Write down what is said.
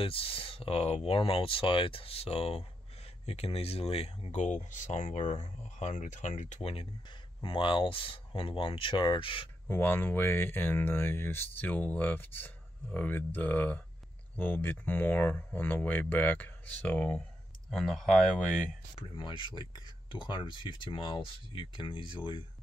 It's warm outside, so you can easily go somewhere 100, 120 miles on one charge one way, and you still left with a little bit more on the way back. So on the highway, pretty much like 250 miles you can easily.